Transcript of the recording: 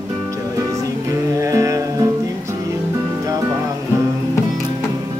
Trời riêng nghe tiếng chim ca vang lừng.